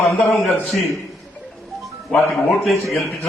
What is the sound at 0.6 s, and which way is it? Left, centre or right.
Speech, centre.